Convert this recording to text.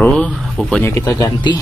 Bobotnya kita ganti.